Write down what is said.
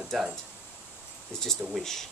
A date is just a wish.